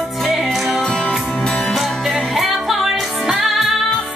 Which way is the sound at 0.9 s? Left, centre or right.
Centre.